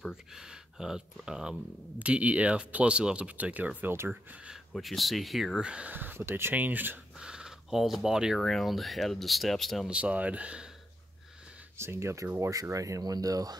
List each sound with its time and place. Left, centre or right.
0.1 s speech: centre
4.7 s speech: centre
5.6 s speech: centre
7.2 s speech: centre
9.8 s speech: centre
11.7 s speech: right